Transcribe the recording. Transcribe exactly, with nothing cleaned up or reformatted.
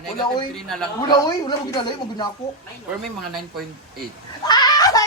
Wala oy. Three na lang. Wala oy, wala mo ginalay mo ginako. For me, mga nine point eight.